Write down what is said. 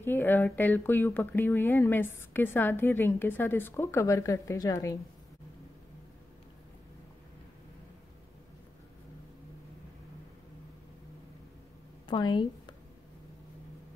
Tell को यूँ पकड़ी हुई है एंड मैं इसके साथ ही रिंग के साथ इसको कवर करते जा रही हूँ। 5।